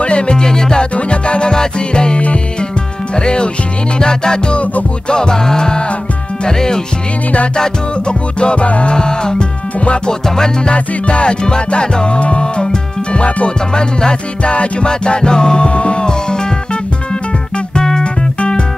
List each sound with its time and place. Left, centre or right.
0.0 s music: left
0.4 s music: left
0.9 s music: left
1.5 s music: left
3.2 s music: left
8.4 s music: left
8.6 s music: left
8.9 s music: left
10.6 s music: left
13.7 s music: left
14.5 s music: left
14.9 s music: left